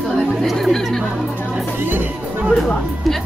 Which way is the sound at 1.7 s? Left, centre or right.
Right.